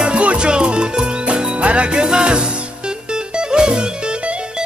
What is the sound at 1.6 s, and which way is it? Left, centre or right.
Music, right.